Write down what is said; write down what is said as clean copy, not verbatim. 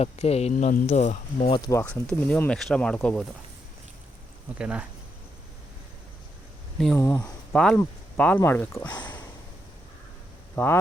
ಇನ್ನೊಂದು 30 ಬಾಕ್ಸ್ ಅಂತೂ minimum extra ಮಾಡ್ಕೋಬೋದು, ಓಕೆನಾ? ನೀವು ಪಾಲ್ ಮಾಡಬೇಕು. ಪಾಲ್.